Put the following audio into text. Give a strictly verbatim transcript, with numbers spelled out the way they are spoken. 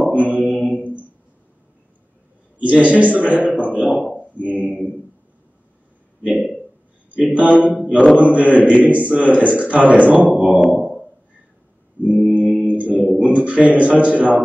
음, 이제 실습을 해볼 건데요. 음, 네. 일단 여러분들 리눅스 데스크탑에서 어, 음, 그 Ubuntu Frame을 설치를 하고.